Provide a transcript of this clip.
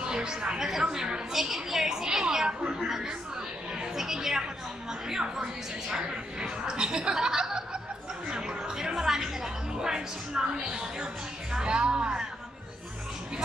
Years lang. Second year ako nung ano, second year ako nung mag Kaya 4 years and Pero marami talaga. Yung friendship namin. Yeah.